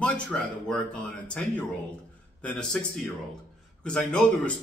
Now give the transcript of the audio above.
Much rather work on a 10-year-old than a 60-year-old because I know the